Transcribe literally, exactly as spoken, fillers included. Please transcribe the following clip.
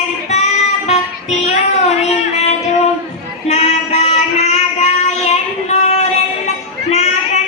ಎಂತ ಭಕ್ತಿಯೋ ನಿನ್ನದು. ನಾಗ ನಾಗ ಎನ್ನೋರೆಲ್ಲ ನಾಗನ.